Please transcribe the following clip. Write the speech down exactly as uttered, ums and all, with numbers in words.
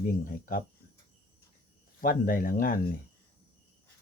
วิ่งให้กลับ ฟันได้ละงานนี่